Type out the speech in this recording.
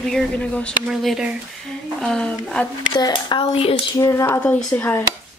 We are gonna go somewhere later. At the alley is here now. Atali, say hi.